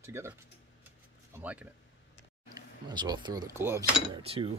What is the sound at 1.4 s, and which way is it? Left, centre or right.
Speech, centre.